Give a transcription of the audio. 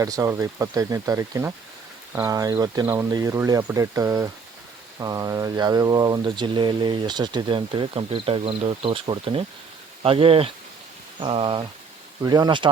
2025ನೇ ತಾರೀಕಿನ ಇವತ್ತಿನ ಒಂದು ಈರುಳ್ಳಿ ಅಪ್ಡೇಟ್ ಯಾವ್ಯಾವ ಒಂದು ಜಿಲ್ಲೆಯಲ್ಲಿ ಎಷ್ಟೆಷ್ಟಿದೆ ಅಂತೇಳಿ ಕಂಪ್ಲೀಟಾಗಿ ಒಂದು ತೋರಿಸ್ಕೊಡ್ತೀನಿ. ಹಾಗೆ ವಿಡಿಯೋನ ಸ್ಟಾರ್ಟ್.